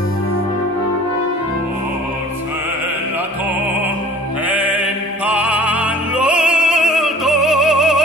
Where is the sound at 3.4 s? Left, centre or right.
Centre.